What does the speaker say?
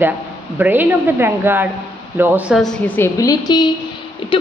The brain of the drunkard loses his ability to